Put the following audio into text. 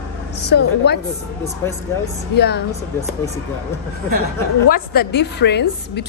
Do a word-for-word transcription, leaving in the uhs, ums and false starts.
So what's the, the Spice Girls? Yeah. Also the spicy girl. What's the difference between